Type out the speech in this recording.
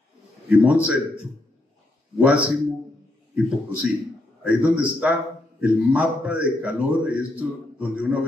Limón Centro, Guácimo y Pococí. Ahí es donde está el mapa de calor, esto donde uno ve.